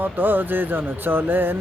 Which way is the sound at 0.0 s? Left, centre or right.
Right.